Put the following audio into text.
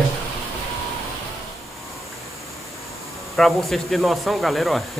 Pra vocês terem noção, galera, ó,